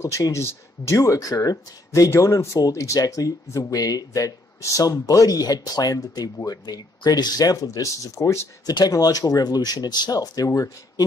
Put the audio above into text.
Changes do occur, they don't unfold exactly the way that somebody had planned that they would. The greatest example of this is, of course, the technological revolution itself. There were